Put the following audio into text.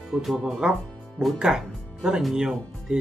phụ thuộc vào góc, bối cảnh rất là nhiều. Thì